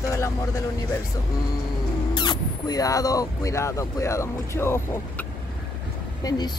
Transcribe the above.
Todo el amor del universo. Cuidado, cuidado, cuidado, mucho ojo. Bendiciones.